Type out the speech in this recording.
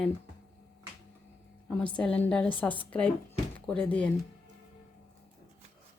আমার চ্যানেলটারে সাবস্ক্রাইব করে দিয়েন।